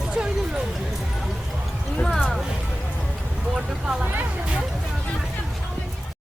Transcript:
ছবি তুলবো। বড্ড পালা।